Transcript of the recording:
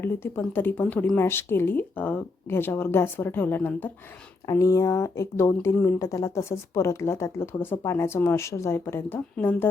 होती, पण तरी पण थोडी मॅश केली ह्याच्यावर गॅसवर ठेवल्यानंतर आणि एक 2-3 मिनटं त्याला तसंच परतलं, त्यातलं थोडंसं पाण्याचं मॉइश्चर जाईपर्यंत. नंतर.